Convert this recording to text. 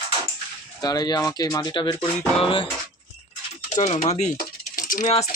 তার আগে আমাকে এই মাদিটা বের করে দিতে হবে। চলো মাদি, তুমি।